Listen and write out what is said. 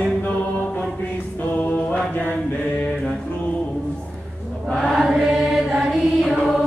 Por Cristo allá en Veracruz. Padre Darío.